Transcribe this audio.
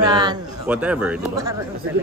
Whatever, di ba?